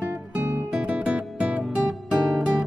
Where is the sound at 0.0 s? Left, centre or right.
Right.